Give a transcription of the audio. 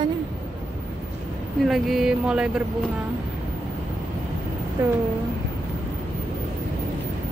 Ini lagi mulai berbunga. Tuh.